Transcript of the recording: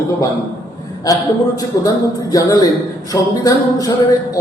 বাণী। এক নম্বর হচ্ছে, প্রধানমন্ত্রী জানালেন সংবিধান অনুসারে।